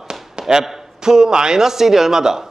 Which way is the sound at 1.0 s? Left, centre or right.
Right.